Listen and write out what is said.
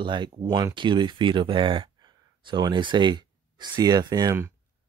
Like 1 cubic feet of air. So when they say CFM,